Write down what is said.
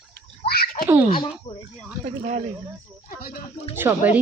সবারই।